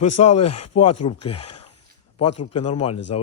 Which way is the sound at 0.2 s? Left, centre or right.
Centre.